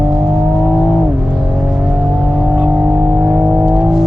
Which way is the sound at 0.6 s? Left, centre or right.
Centre.